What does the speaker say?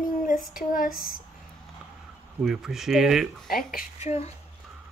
This to us. We appreciate it. Extra.